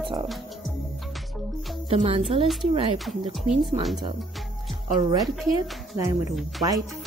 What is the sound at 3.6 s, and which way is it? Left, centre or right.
Speech, right.